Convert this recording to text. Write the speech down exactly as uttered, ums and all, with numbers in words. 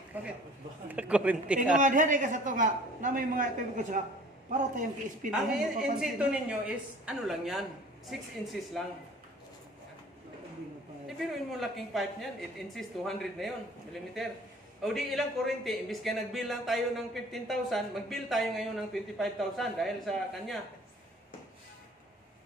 Bakit? Kurinti. Eh nga diha ka sa to nga na may mga equipment sa para tayong K S P na Ang in situ ninyo is, ano lang yan, six inches lang. Eh, biruin mo laking pipe niyan, eight inches, two hundred na yun, millimeter. O di ilang kuryente, imbis kaya nag-bill lang tayo ng fifteen thousand, mag-bill tayo ngayon ng twenty-five thousand dahil sa kanya.